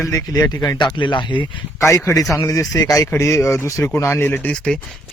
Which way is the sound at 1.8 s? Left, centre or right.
Left.